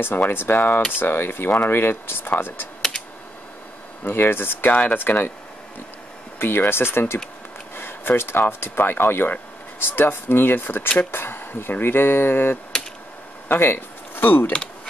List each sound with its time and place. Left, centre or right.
0.0 s speech: left
4.0 s speech: left
6.4 s speech: left